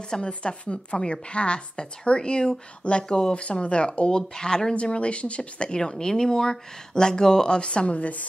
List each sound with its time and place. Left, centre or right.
0.2 s speech: left